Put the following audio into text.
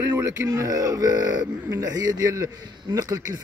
ولكن من ناحية ديال النقل.